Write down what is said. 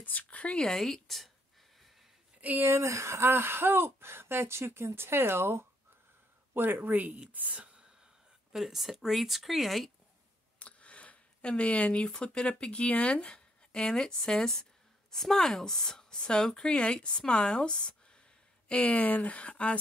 It's Create. And I hope that you can tell what it reads. But it reads Create. And then you flip it up again and it says Smiles. So Create Smiles. And I